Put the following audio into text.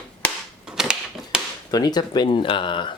ตัวนี้จะเป็น